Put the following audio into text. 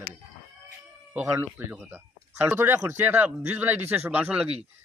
ও কারণ ওই কথা, কারণ কত টাকা খরচে একটা ব্রিজ বানাই দিছে মানুষের লাগি।